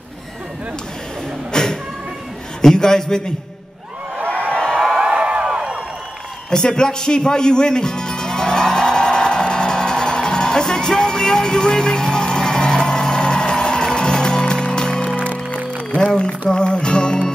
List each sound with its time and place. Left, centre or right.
1.5 s music: left
2.7 s a man's voice: left
4.3 s a sound: left
5.0 s a sound: right
6.5 s music: left
16.2 s music: left